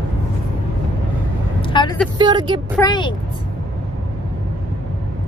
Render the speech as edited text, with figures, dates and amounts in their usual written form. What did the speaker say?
How does it feel to get pranked?